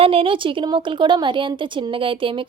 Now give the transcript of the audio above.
నేను చికెన్ ముక్కలు కూడా మరీ అంత చిన్నగా అయితే ఏమి